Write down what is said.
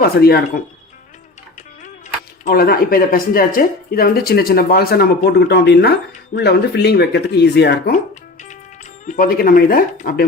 வசதியாக இருக்கும். அவ்வளோதான். இப்போ இதை பிசைஞ்சாச்சு. இதை வந்து சின்ன சின்ன பால்ஸாக நம்ம போட்டுக்கிட்டோம் அப்படின்னா உள்ளே வந்து ஃபில்லிங் வைக்கிறதுக்கு ஈஸியாக இருக்கும். இப்போதைக்கு நம்ம இதை அப்படியே